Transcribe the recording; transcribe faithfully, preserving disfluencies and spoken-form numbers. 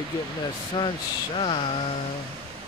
Getting that sunshine.